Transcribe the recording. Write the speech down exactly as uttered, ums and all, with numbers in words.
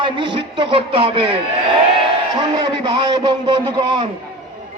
নিষিদ্ধ করতে হবে। সংগ্রামী ভাই এবং বন্ধুগণ।